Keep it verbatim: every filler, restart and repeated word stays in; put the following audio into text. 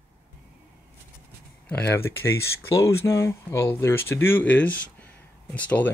I have the case closed now. All there is to do is install the